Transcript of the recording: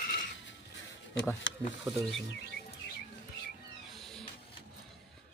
रुका, big photo.